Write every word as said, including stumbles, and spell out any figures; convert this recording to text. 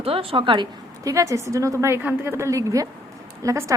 সকারে, ঠিক আছে? সেজন্য তোমরা এখান থেকে তোমরা লিখবে, লেখা স্টার্ট।